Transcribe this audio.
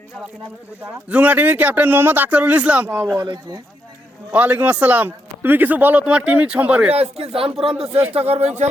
জুংড়া টিমের ক্যাপ্টেন মোহাম্মদ আখতারুল ইসলাম। ওয়ালাইকুম আসসালাম। তুমি কিছু বলো তোমার টিমের সম্পর্কে। আজকে জান পর্যন্ত চেষ্টা করবো।